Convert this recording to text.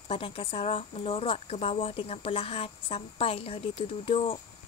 Badan Kasara melorot ke bawah dengan perlahan sampailah dia terduduk.